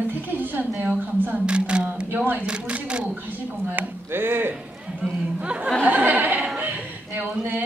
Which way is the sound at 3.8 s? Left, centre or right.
Right.